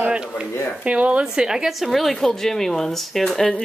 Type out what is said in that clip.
Nobody there. Hey, well, let's see. I got some really cool Jimmy ones here. And